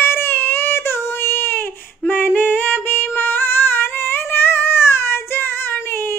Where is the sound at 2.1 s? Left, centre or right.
Left.